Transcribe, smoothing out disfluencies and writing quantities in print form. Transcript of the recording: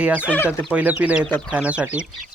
असेल तर ते पहिलं पिलं येतात खाण्यासाठी.